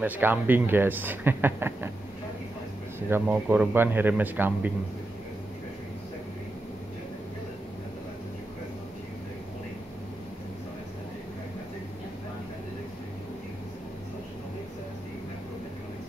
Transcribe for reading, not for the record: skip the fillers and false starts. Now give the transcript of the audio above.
Hermes kambing, guys. Sudah mau korban Hermes kambing.